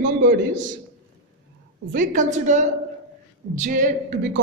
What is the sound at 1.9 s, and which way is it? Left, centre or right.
Speech, right.